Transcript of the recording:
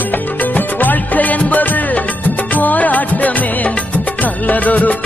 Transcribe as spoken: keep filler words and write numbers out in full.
வாழ்க்கை என்பது போராட்டமே, நல்லதொரு.